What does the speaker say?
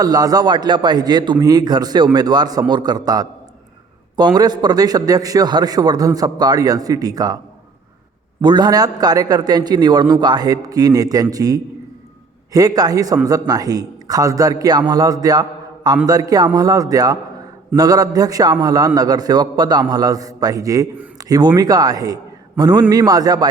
लाजा वाटल्या पाहिजे, तुम्ही घरचे उमेदवार समोर करतात. काँग्रेस प्रदेश अध्यक्ष हर्षवर्धन सपकाळ यांची टीका. बुलढाण्यात कार्यकर्त्यांची निवडणूक आहेत की नेत्यांची हे काही समजत नाही. खासदारकी आम्हालाच द्या, आमदारकी आम्हालाच द्या, नगराध्यक्ष आम्हाला, नगरसेवकपद आम्हालाच पाहिजे, ही भूमिका आहे. म्हणून मी माझ्या.